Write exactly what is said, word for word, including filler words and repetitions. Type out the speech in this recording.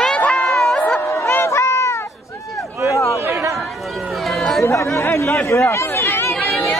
爱你，爱你。